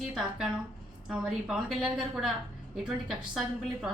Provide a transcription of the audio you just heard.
తార్కాణం. మరి పవన్ కళ్యాణ్ గారు కూడా ఎటువంటి కక్ష సాధింపుల్ని.